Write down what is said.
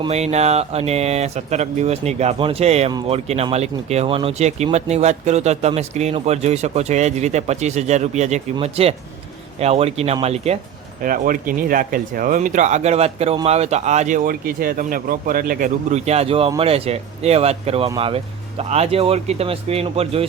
મહિના અને 17 દિવસની ગાભણ છે એમ ઓળકીના માલિકનું કહેવાનું છે. કિંમતની વાત કરું તો તમે સ્ક્રીન ઉપર જોઈ શકો છો એ જ રીતે 25,000 રૂપિયા જે કિંમત છે એ આ ઓળકીના માલિકે ઓળકીની રાખેલ છે. હવે મિત્રો, આગળ વાત કરવામાં આવે તો આ જે ઓળકી છે તમને પ્રોપર એટલે કે રૂબરૂ ક્યાં જોવા મળે છે એ વાત કરવામાં આવે તો આ જે ઓળકી તમે સ્ક્રીન ઉપર જોઈ